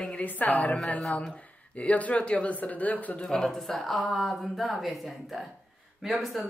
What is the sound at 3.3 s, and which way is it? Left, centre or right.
A woman's voice, centre.